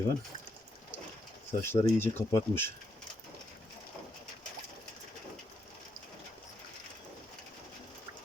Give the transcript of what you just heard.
Hayvan. Saçları iyice kapatmış.